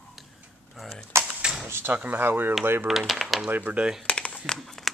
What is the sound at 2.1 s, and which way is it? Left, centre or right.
Speech, right.